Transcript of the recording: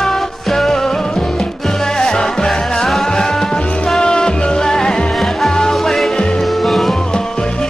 I'm so glad, so glad, so glad I waited for you.